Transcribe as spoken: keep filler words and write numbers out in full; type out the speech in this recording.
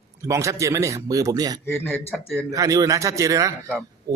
มองชัดเจนไหมเนี่ยมือผมเนี่ย เห็นเห็นชัดเจนเลย ห้านิ้วเลยนะชัดเจนเลยนะ ครับ